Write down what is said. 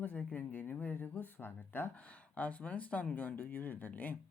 ಕಿರಣ್ಗೆ ನಿಮ್ಮೆಲ್ಲರಿಗೂ ಸ್ವಾಗತ. ಸ್ಪಂದನ ಒಂದು ವಿಡಿಯೋದಲ್ಲಿ.